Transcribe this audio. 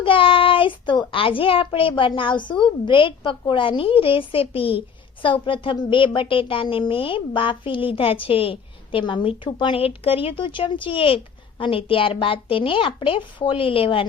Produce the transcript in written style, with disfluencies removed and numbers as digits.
Guys, તો આજે આપણે બનાવશું બ્રેડ પકોડાની રેસિપી. સૌપ્રથમ બે બટેટાને મેં બાફી લીધા છે. તેમાં મીઠું પણ એડ કર્યું હતું ચમચી એક, અને ત્યારબાદ તેને આપણે ફોલી લેવાના.